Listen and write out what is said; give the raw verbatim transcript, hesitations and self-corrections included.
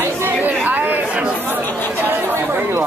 Dude, I am.